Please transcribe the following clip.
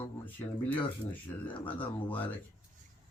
Şimdi biliyorsun işte değil mi adam mübarek.